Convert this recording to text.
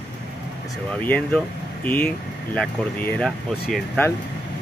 Que se va viendo, y la cordillera occidental.